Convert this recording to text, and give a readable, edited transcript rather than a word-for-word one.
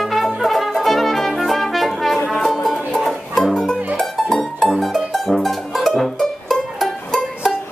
(no speech)